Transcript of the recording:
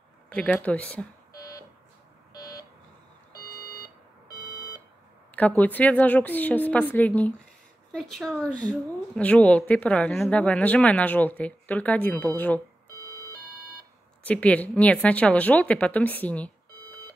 Приготовься. Какой цвет зажег сейчас последний? Сначала желтый. Желтый, правильно. Давай, нажимай на желтый. Только один был желтый. Теперь, нет, сначала желтый, потом синий.